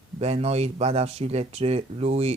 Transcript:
Benoit Badiashile czy Louis.